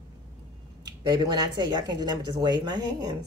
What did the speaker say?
Baby, when I tell you I can't do nothing but just wave my hands.